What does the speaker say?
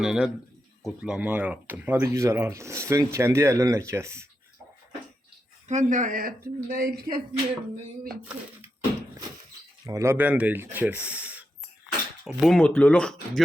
Annene kutlama yaptım. Hadi güzel al. Sen kendi elinle kes. Ben de hayatımda ilk kez yiyorum için. Valla ben de ilk kez. Bu mutluluk.